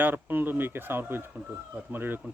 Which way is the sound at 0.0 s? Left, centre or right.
Right.